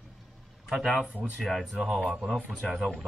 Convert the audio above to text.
它等下浮起来之后啊，滚到浮起来之后5到。